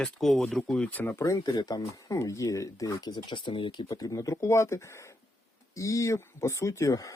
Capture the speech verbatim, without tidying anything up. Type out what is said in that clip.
Частково друкуються на принтері, там, ну, є деякі запчастини, які потрібно друкувати. І, по суті,